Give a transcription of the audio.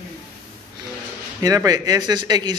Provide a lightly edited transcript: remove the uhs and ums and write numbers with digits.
Mira pues, ese es X.